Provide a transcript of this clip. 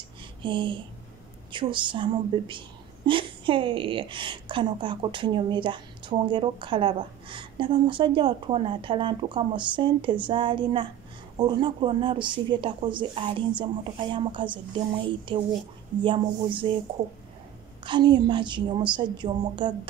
Kyusaamu baby. Kano kakutunyumira, twongere okukalaba. Laba musajja wattu ono atalantuka mu ssente z'alina. Olunaku lwonna alusiibye takoze, alinze emmotoka ya mukazi eddemu eyitewo, yamubuzeeko. Can you imagine omusajja omugagga?